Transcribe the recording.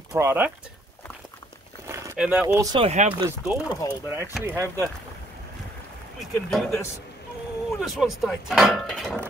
Product. And I also have this door holder. I actually have the, we can do this. Ooh, this one's tight.